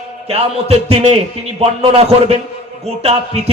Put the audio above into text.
কিয়ামতের দিনে তিনি বর্ণনা করবেন গোটা পৃথিবী।